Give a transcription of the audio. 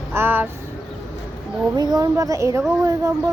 আর ভূমিকম্পটা এরকম ভূমিকম্প।